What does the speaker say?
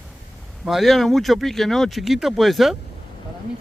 Mariano, mucho pique, ¿no? Chiquito puede ser. Para mí.